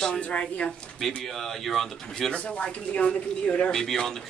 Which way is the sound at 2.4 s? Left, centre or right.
Left.